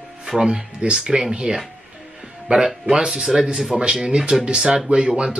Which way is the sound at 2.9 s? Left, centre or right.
Centre.